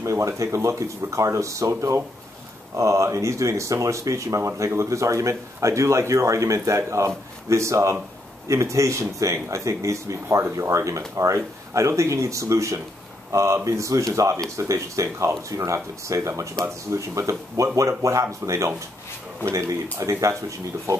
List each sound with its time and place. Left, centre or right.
0.0 s speech: right